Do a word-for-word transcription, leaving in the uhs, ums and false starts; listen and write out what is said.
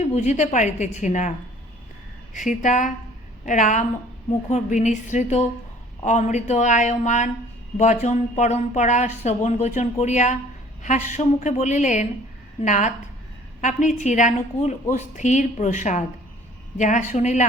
বুঝিতে পারিতেছি না। সীতা রাম মুখ বিনিসৃত অমৃত আয়মান বচন পরম্পরা শ্রবণ গোচন করিয়া হাস্যমুখে বলিলেন, নাথ, আপনি চিরানুকূল ও স্থির প্রসাদ। যাহা শুনিলাম।